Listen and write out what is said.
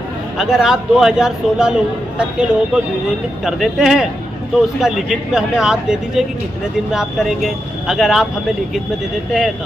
अगर आप 2016 तक के लोगों को विनियमित कर देते हैं तो उसका लिखित में हमें आप दे दीजिए कि कितने दिन में आप करेंगे। अगर आप हमें लिखित में दे देते हैं तो।